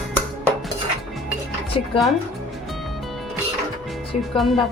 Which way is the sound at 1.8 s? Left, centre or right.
Centre.